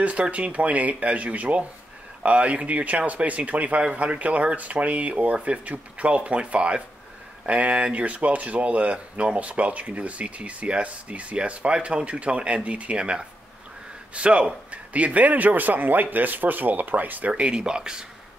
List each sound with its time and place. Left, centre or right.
0.0 s speech: right
17.3 s speech: centre